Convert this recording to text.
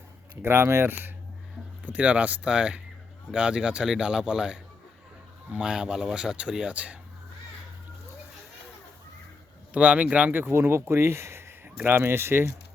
গ্রামের প্রতিটা রাস্তায় গাছগাছালি ডালাপালায় মায়া ভালোবাসা ছড়িয়ে আছে। তবে আমি গ্রামকে খুব অনুভব করি। গ্রামে এসে।